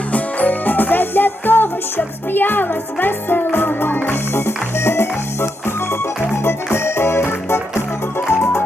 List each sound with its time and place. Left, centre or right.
0.1 s music: left